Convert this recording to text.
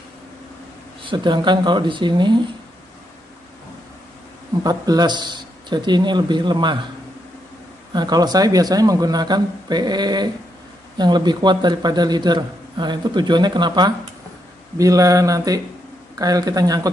Sedangkan kalau di sini 14, jadi ini lebih lemah. Nah, kalau saya biasanya menggunakan PE yang lebih kuat daripada leader. Nah, itu tujuannya kenapa? Bila nanti kail kita nyangkut.